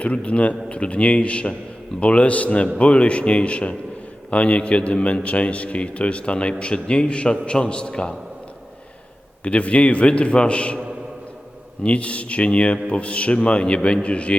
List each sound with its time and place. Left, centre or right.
0.0 s a man's voice: left
9.4 s a man's voice: left
11.8 s a man's voice: left